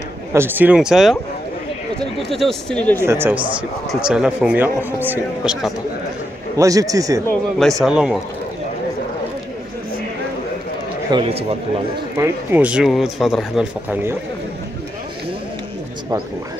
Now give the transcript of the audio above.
اش قلتي لهم نتايا؟ مثلا قلت 63 إلى جا. 63، 3150 باش قاطع. الله يجيب التيسير، الله يسهل الأمور. حولي تبارك الله الاخوان موجود في هذه الرحبه الفوقانيه تبارك الله.